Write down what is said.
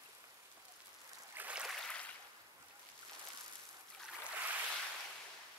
(no speech)